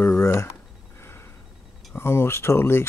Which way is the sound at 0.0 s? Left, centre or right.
Left.